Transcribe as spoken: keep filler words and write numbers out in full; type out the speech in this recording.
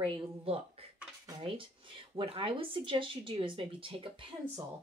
Look, right? What I would suggest you do is maybe take a pencil.